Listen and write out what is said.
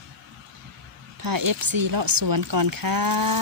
พา FC เลาะสวนก่อนค่ะ